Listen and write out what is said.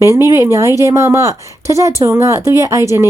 မင်းသမီးတွေအများကြီးထဲမှာမှထက်ထက်ထွန်းကသူ့ရဲ့ item တွေ